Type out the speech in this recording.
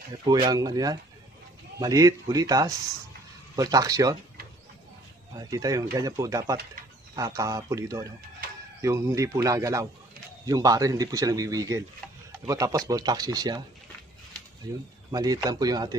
Ito po yung ano yan, maliit, pulitas, bolt action. Kita yung ganyan po dapat kapulido, no? Yung hindi po nagalaw. Yung barrel hindi po siya nagwiwigil. Tapos bolt action siya. Ayun, maliit lang po yung ating